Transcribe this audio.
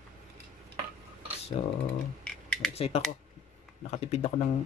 So, excited ako. Nakatipid ako ng